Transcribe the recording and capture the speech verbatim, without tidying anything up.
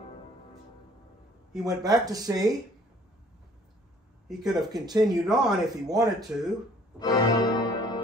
He went back to C. He could have continued on if he wanted to.